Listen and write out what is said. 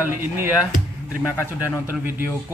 Kali ini ya, terima kasih sudah nonton videoku.